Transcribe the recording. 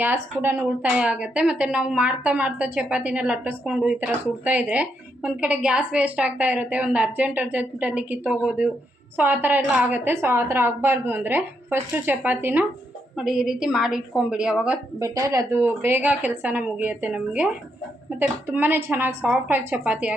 Gas ಕೂಡ ಉಳಿತಾಯ ಆಗುತ್ತೆ. ಮತ್ತು ನಾವು ಮಾಡ್ತಾ ಮಾಡ್ತಾ ಚಪಾತಿನ ಲಟ್ಟಿಸ್ಕೊಂಡು ಈ ಥರ ಸುಡ್ತಾ ಇದ್ದರೆ ಒಂದು ಕಡೆ ಗ್ಯಾಸ್ ವೇಸ್ಟ್ ಆಗ್ತಾ ಇರುತ್ತೆ, ಒಂದು ಅರ್ಜೆಂಟಲ್ಲಿ ಕಿತ್ತೋಗೋದು, ಸೊ ಆ ಥರ ಎಲ್ಲ ಆಗುತ್ತೆ. ಸೊ ಆ ಥರ ಆಗಬಾರ್ದು ಅಂದರೆ ಫಸ್ಟು ಚಪಾತಿನ ನೋಡಿ ಈ ರೀತಿ ಮಾಡಿ ಇಟ್ಕೊಂಬಿಡಿ, ಆವಾಗ ಬೆಟರ್, ಅದು ಬೇಗ ಕೆಲಸನ ಮುಗಿಯುತ್ತೆ ನಮಗೆ. ಮತ್ತು ತುಂಬಾ ಚೆನ್ನಾಗಿ ಸಾಫ್ಟಾಗಿ ಚಪಾತಿ.